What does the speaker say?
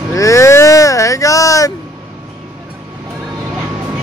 Yeah, hang on.